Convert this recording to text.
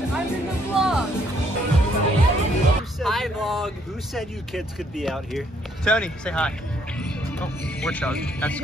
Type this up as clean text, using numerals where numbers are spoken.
I'm in the vlog. Hi, vlog. Who said you kids could be out here? Tony, say hi. Oh, we're chugging. That's